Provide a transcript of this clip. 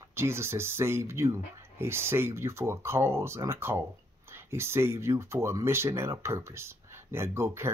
Jesus has saved you. He saved you for a cause and a call. He saved you for a mission and a purpose. Now go carry.